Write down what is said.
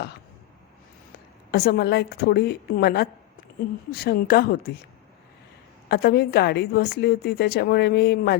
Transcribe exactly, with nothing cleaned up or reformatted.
असं मला एक थोडी मनात शंका होती. आता मी गाडीत बसली होती, त्याच्यामुळे मी माझ.